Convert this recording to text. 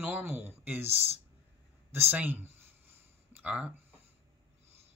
Normal is the same. Alright?